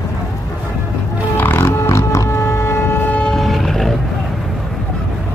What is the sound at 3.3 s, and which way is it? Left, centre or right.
Vehicle, centre.